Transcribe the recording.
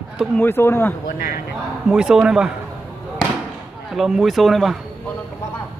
ទុក1-0នេះបាទ1-0នេះបាទឥឡូវ1-0នេះបាទ។